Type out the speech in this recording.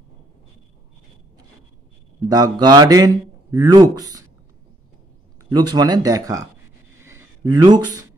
The garden looks, looks মানে দেখা, looks.